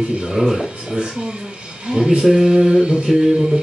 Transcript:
きにならないですね。そうなんだね。お店の経営の目